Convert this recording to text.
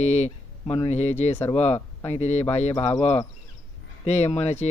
म्हणून हे जे सर्व सांगितले बाह्य भाव ते मनची.